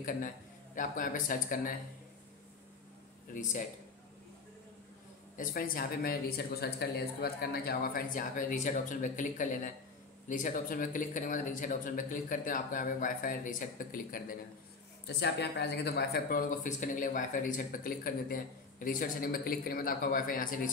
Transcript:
करना है। फिर आपको यहाँ पे सर्च करना है reset. Yes friends, यहाँ पे मैं रीसेट को सर्च कर लिया। उसके बाद करना क्या होगा फ्रेंड्स, यहाँ पे रीसेट ऑप्शन पे क्लिक कर लेना है। रीसेट ऑप्शन पे क्लिक करने के बाद रीसेट ऑप्शन पे क्लिक करते हैं, आपको यहाँ पे वाईफाई रीसेट पे क्लिक कर देना है। जैसे आप यहाँ पे आ जाएंगे तो वाईफाई प्रॉब्लम को फिक्स करने के लिए वाईफाई रीसेट पे क्लिक कर देते हैं। रीसेट सेटिंग पे क्लिक करने के बाद आपका वाईफाई यहाँ से।